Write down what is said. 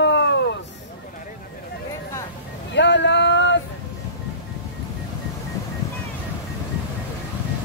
Y a las.